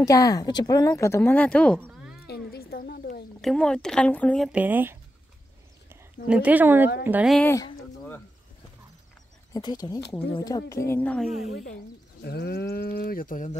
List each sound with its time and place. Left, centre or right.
0.0 s speech: centre
1.8 s a sound: centre
2.2 s a sound: left
3.3 s speech: centre
6.2 s speech: centre
7.1 s bird: centre
9.5 s speech: centre
12.2 s speech: left